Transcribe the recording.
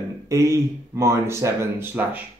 E minor 7 slash